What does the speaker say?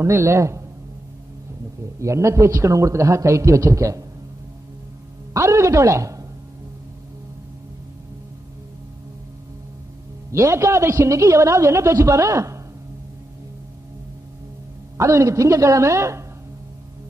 ஒண்ணும் இல்ல, எனக்கு எண்ணெய் தேய்ச்சிக்கணுங்கிறதுக்காக கைட்டி வச்சிருக்கேன். அறிவு கெட்டவள, ஏகாதசி இன்னைக்கு எவனாவது எண்ணெய் தேய்ச்சிப்பானா? அது எனக்கு திங்கக்கிழமை.